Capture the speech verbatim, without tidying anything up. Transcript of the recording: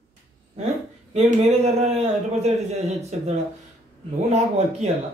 నేను మేనేజర్ ఎట్లా పడితే చెప్తాడా? నువ్వు నాకు వర్క్ ఇవ్వాల.